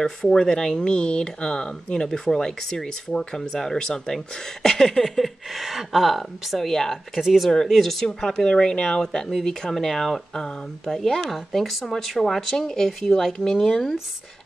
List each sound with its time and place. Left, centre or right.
0.0 s speech: centre
6.7 s speech: centre
7.2 s speech: centre
7.4 s speech: centre